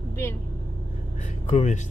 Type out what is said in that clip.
Bine. Cum ești?